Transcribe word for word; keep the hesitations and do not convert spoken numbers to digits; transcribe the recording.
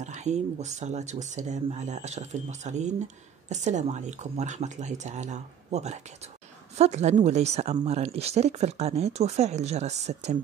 الرحيم، والصلاة والسلام على أشرف المرسلين. السلام عليكم ورحمة الله تعالى وبركاته. فضلا وليس أمرا، اشترك في القناة وفعل جرس التنبيه.